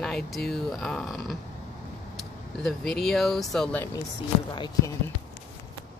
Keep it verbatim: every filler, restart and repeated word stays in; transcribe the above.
I do um, the video. So let me see if I can.